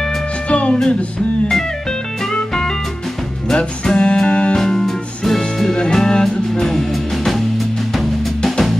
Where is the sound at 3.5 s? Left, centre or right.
Left.